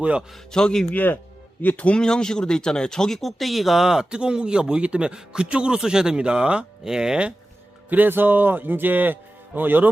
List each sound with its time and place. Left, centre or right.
0.5 s speech: centre
0.9 s speech: left
1.6 s speech: left
2.0 s speech: centre
7.9 s speech: right